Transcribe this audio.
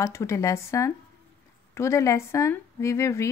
To the lesson. We will read.